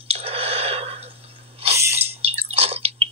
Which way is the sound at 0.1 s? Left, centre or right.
Right.